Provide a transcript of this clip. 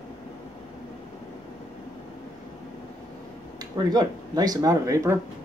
Pretty good. Nice amount of vapor.